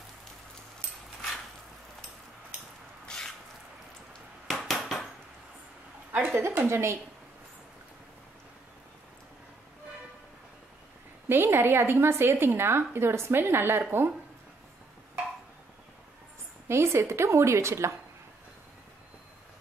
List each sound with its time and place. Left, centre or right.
3.1 s a sound: centre
4.5 s a sound: centre
6.1 s a woman's voice: right
6.7 s a woman's voice: right
11.2 s a woman's voice: right
16.6 s a woman's voice: right